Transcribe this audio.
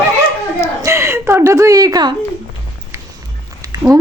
তোরটা তুই খা। ও।